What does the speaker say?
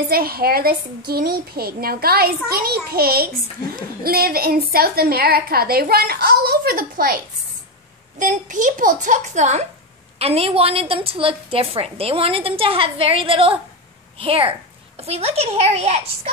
Is a hairless guinea pig. Now guys, guinea pigs live in South America. They run all over the place. Then people took them and they wanted them to look different. They wanted them to have very little hair. If we look at Harriet, she's got